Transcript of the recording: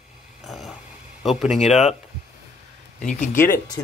Opening it up, and you can get it to